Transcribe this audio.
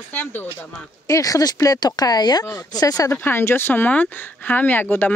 И худаш плед тоқая, 350 сомон, ҳам як одама.